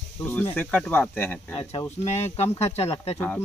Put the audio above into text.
तो उससे कटवाते हैं फिर। अच्छा, उसमें कम खर्चा लगता है? हाँ।